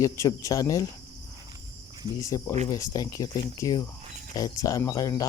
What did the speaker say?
YouTube channel. Be safe always. Thank you, thank you. Kahit saan man kayong.